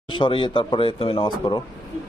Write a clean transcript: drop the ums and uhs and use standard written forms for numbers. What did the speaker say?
সরিয়ে তারপরে তুমি নামাজ পড়ো।